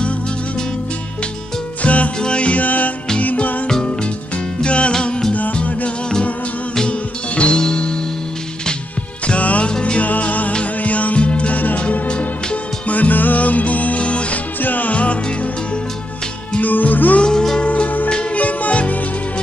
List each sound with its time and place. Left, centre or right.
1.8 s music: left
3.6 s music: centre; by 5.9 s left
6.9 s music: left
9.3 s music: left
10.0 s music: left
16.5 s music: left
17.2 s music: centre
17.6 s music: left